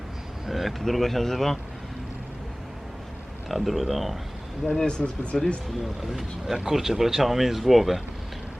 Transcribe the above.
Jak to druga się nazywa? Ta druga, no. Ja nie jestem specjalistą, nie mam pojęcia. Ja kurczę, poleciało mi z głowy.